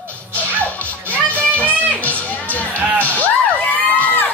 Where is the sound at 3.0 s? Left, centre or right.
Left.